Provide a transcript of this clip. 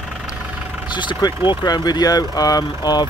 It's just a quick walk around video of